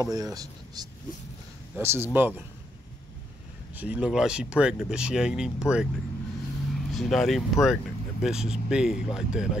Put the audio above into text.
Is. That's his mother. She look like she pregnant, but she ain't even pregnant. She not even pregnant. That bitch is big like that. I